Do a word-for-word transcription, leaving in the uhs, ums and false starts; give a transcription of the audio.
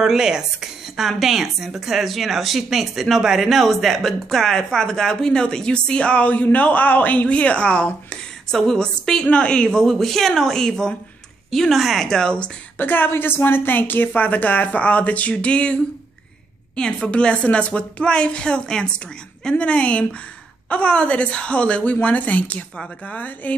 Burlesque um, dancing, because, you know, she thinks that nobody knows that. But God, Father God, we know that you see all, you know all, and you hear all. So we will speak no evil. We will hear no evil. You know how it goes. But God, we just want to thank you, Father God, for all that you do and for blessing us with life, health, and strength. In the name of all that is holy, we want to thank you, Father God. Amen.